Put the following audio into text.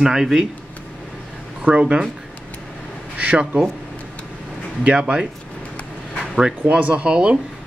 Snivy, Croagunk, Shuckle, Gabite, Rayquaza Holo.